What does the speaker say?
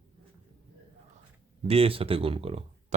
দিয়ে এর সাথে গুণ করো।